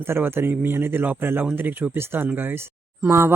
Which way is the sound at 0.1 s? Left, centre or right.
Right.